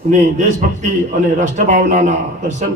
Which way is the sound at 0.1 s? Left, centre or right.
Right.